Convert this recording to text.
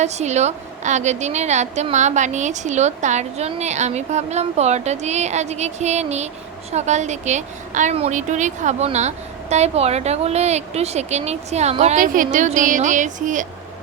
ছিল আগের দিনে রাতে মা বানিয়েছিল, তার জন্যে আমি ভাবলাম পরোটা দিয়ে আজকে খেয়ে নিই সকাল দিকে, আর মুড়ি টুড়ি খাবো না, তাই পরোটাগুলো একটু সেঁকে নিচ্ছি আমার ওকে খেতেও দিয়ে দিয়েছি।